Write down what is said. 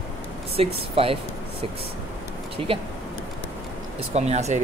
656, ठीक है। इसको हम यहाँ से।